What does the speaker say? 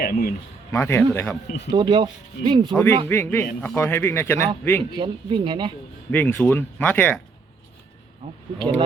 มื้อนี้ มาแท้ตัวใดครับ ตัวเดียว วิ่งศูนย์ เอาวิ่ง เนาะ วิ่งวิ่งเอาขอให้วิ่งนะเขียนนะ วิ่ง เขียนวิ่งให้แน่ วิ่งศูนย์มาแท้ เอาคือเขียน